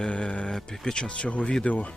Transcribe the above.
Під час цього відео.